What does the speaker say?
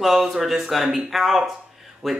Clothes were just gonna be out with